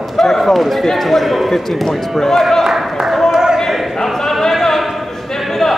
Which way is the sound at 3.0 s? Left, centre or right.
Right.